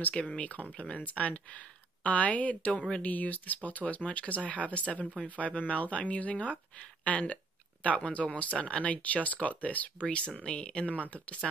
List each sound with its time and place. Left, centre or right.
0.1 s speech: left